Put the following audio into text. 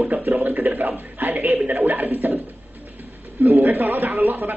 والكابتن رمضان كذلك الأمر. هل عيب ان أنا أقول عارف السبب؟ انت راضي عن اللقطة بقى؟